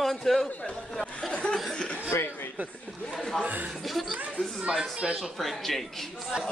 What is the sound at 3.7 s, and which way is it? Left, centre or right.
Speech, centre.